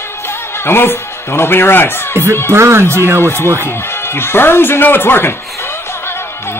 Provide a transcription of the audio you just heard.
Don't move. Don't open your eyes. If it burns, you know it's working. If it burns, you know it's working.